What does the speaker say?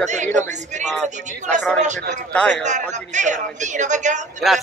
A Torino, bellissima la cronaca in centro città e oggi inizia veramente il giro. Grazie.